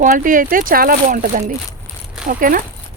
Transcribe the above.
Quality అయితే చాలా బాగుంటుందండి. ఓకేనా?